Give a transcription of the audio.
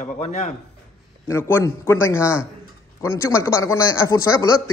Chào bà con nhá. Đây là Quân Thanh Hà. Còn trước mặt các bạn là con này iPhone 6s Plus.